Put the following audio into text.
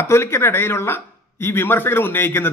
കത്തോലിക്കരുടെ ഇടയിലുള്ള ഈ വിമർശകർ ഉന്നയിക്കുന്നത്.